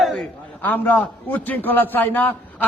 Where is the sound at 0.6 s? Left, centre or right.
Left.